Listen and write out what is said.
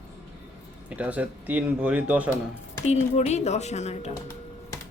এটা আছে 3 ভরি 10 আনা। 3 ভরি 10 আনা এটা।